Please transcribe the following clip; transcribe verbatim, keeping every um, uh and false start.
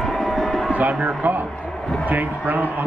Zymir Cobb, James Brown on.